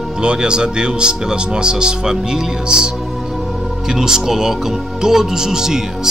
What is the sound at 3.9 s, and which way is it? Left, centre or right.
Speech, centre.